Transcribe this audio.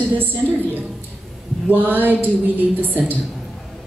To this interview. Why do we need the center?